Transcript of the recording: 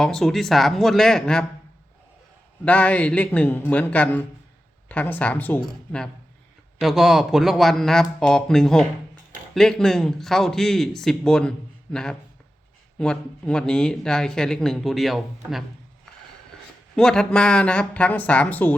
2 สูตรที่ 3 งวดแรกนะครับ ได้เลข 1 เหมือนกัน ทั้ง 3 สูตรนะครับ แล้วก็ผลรางวัลนะครับออก 16 เลข 1 เข้าที่ 10 บนนะครับ งวดนี้ได้แค่เลข 1 ตัวเดียวนะครับ งวดถัดมานะครับทั้ง 3 สูตร